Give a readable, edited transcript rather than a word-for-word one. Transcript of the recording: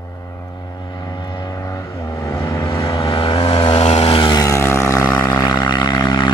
(no speech)